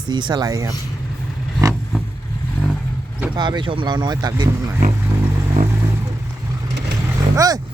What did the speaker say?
สีสไลด์ครับ เดี๋ยวพาไปชมเราน้อยตักดินกันหน่อย เฮ้ย